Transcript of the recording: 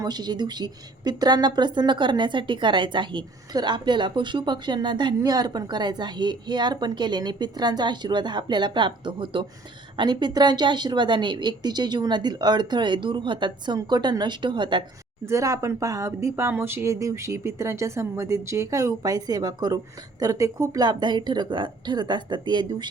अमावस्येच्या दिवशी पितरांना प्रसन्न करण्यासाठी करायचं आहे. तर आपल्याला पशुपक्ष्यांना धान्य अर्पण करायचं आहे. हे अर्पण केल्याने पितरांचा आशीर्वाद हा आपल्याला प्राप्त होतो आणि पितरांच्या आशीर्वादाने व्यक्तीच्या जीवनातील अडथळे दूर होतात, संकट नष्ट होतात. जर आपण पहा, दीप अमावस्येच्या दिवशी पितरांच्या संबंधित जे काही उपाय सेवा करू तर ते खूप लाभदायी ठरत असतात. या दिवशी.